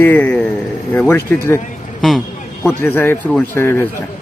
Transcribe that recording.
ते वरिष्ठीतले कोतले साहेब, सूर्यवंशी साहेब यांच्या.